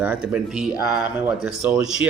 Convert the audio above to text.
นะจะเป็น PR ไม่ว่าจะโซเชียล